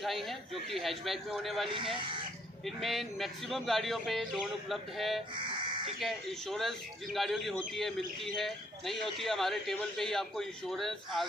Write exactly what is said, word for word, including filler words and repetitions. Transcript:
दिखाई हैं जो कि हैचबैक में होने वाली हैं। इनमें मैक्सिमम गाड़ियों पे लोन उपलब्ध है, ठीक है। इंश्योरेंस जिन गाड़ियों की होती है मिलती है, नहीं होती है हमारे टेबल पे ही आपको इंश्योरेंस।